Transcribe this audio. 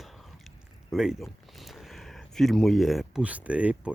Wyjdą. Filmuję pusty,